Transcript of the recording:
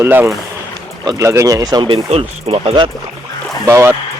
Lang. Paglagay niya isang bentol, kumakagat. Bawat